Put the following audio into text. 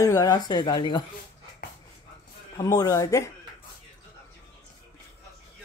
난리가 났어요, 난리가. 밥 먹으러 가야 돼?